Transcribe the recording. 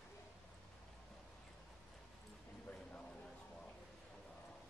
You bring it down with a nice walk.